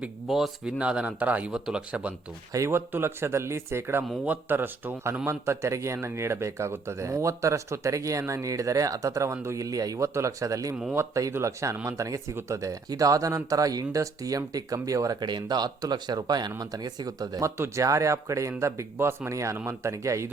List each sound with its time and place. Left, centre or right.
0.3 s speech: centre
0.6 s speech: centre
1.5 s speech: centre
2.6 s speech: right
5.2 s speech: right
9.6 s speech: right
15.8 s speech: right
17.7 s speech: right
18.9 s speech: right
19.3 s speech: right